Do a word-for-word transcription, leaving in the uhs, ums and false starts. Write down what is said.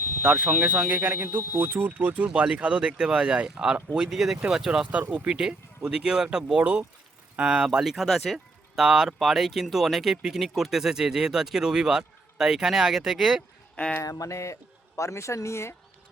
তার সঙ্গে সঙ্গে এখানে কিন্তু প্রচুর প্রচুর বালিখাদও দেখতে পাওয়া যায়। আর ওই দিকে দেখতে পাচ্ছ রাস্তার ওপিঠে, ওদিকেও একটা বড় বালিখাদ আছে। তার পাড়েই কিন্তু অনেকেই পিকনিক করতে এসেছে, যেহেতু আজকে রবিবার, তাই এখানে আগে থেকে মানে পারমিশন নিয়ে।